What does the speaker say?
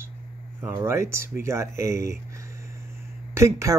All right, we got a pink